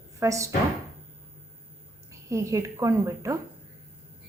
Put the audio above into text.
First ಹೀಗೆ ಹಿಡ್ಕೊಂಡ್ಬಿಟ್ಟು.